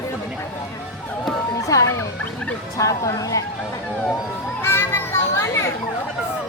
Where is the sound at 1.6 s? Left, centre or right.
Left.